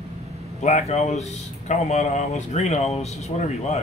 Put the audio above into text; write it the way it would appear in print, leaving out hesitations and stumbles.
Black olives, Kalamata olives, green olives, just whatever you like.